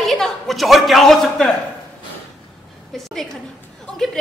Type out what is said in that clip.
ये ना कुछ और क्या हो सकता है? देखा ना उनके।